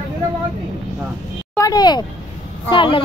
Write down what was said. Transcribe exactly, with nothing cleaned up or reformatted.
पड़े।